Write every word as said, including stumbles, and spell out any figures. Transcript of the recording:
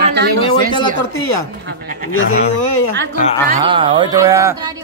Le voy a voltear la tortilla. Hubiese ido ella. Al contrario. Ajá, hoy te voy a...